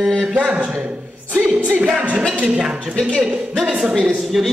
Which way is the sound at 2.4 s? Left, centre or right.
Centre.